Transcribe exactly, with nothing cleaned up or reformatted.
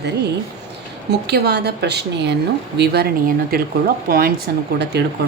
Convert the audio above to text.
ಮುಖ್ಯವಾದ ಪ್ರಶ್ನೆಯನ್ನು, ವಿವರಣೆಯನ್ನು ತಿಳ್ಕೊಳ್ಳುವ, ಪಾಯಿಂಟ್ಸನ್ನು ಕೂಡ ತಿಳ್ಕೊಳ್ಳುವ.